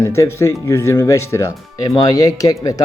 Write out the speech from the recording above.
Tepsi 125 lira. Emaye kek ve